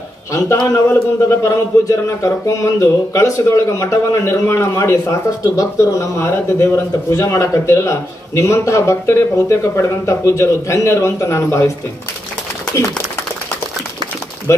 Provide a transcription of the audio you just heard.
ಅಂತಹ ನವಲಗುಂದದ ಪರಮ ಪೂಜ್ಯರನ್ನ ಕರ್ಕೊಂಬಂದು ಕಳಸದೊಳಗ ಮಠವನ್ನ ನಿರ್ಮಾಣ ಮಾಡಿ ಸಾಕಷ್ಟು ಭಕ್ತರು ನಮ್ಮ ಆರಾಧ್ಯ ದೇವರಂತ ಪೂಜೆ ಮಾಡಕತ್ತಿರಲ್ಲ. ನಿಮ್ಮಂತಹ ಭಕ್ತರೇ ಬಹುತೇಕ ಪಡೆದಂತಹ ಪೂಜ್ಯರು ಧನ್ಯರು ಅಂತ ನಾನು ಭಾವಿಸ್ತೇನೆ.